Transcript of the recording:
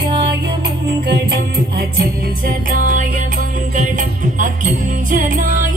മംഗളം അചഞ്ചലായ മംഗളം അകിഞ്ചനായ.